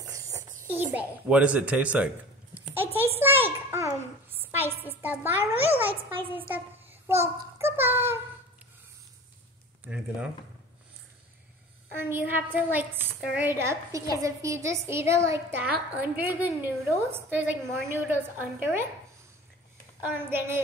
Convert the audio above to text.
eBay. What does it taste like? It tastes like spicy stuff, but I really like spicy stuff. Well, goodbye. Anything else? You have to like stir it up because if you just eat it like that under the noodles, there's like more noodles under it. Then it